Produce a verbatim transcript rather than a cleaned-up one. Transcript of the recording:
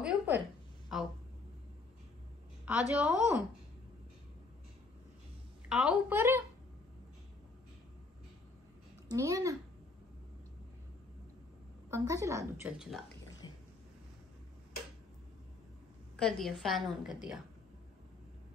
ऊपर आओ, आ जाओ, आओ ऊपर। नहीं है ना, पंखा चला दूं? चल चला दिया, कर दिया, फैन ऑन कर दिया।